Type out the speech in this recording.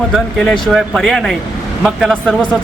दहन केल्याशिवाय पर्याय नाही. मग त्याला सर्वस्व.